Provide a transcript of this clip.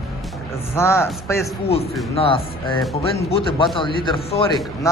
За Space Wolf в нас повинен бути Battle Leader Сорік.